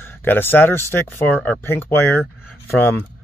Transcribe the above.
Got a solder stick for our pink wire from